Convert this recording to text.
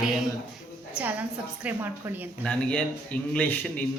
Channel subscribe ಮಾಡ್ಕೊಳ್ಳಿ ಅಂತ. ನನಗೇನು ಇಂಗ್ಲೀಷ್ ನಿನ್ನ.